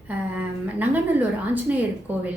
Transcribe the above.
நங்கநல்லூர் ஆஞ்சநேயர் கோவில்.